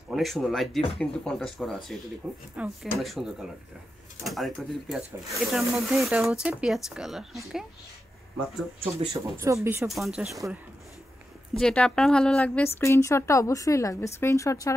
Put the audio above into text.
অনেক সুন্দর light deep কিন্তু কন্ট্রাস্ট করা আছে, এটা দেখুন। অনেক সুন্দর কালার এটা। আরেকটা হচ্ছে পেঁয়াজ কালার, এটার মধ্যে এটা হচ্ছে পেঁয়াজ কালার। ওকে, মাত্র 2450। 2450 করে। যেটা আপনার ভালো লাগবে স্ক্রিনশটটা অবশ্যই লাগবে, স্ক্রিনশট ছাড়া।